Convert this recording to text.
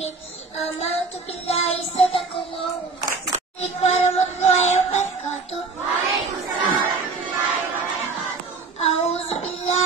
آمنت بالله صدق الله ورحمة الله وبركاته. أعوذ بالله.